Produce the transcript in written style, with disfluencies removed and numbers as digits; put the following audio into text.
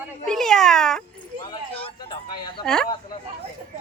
पिलिया. हा?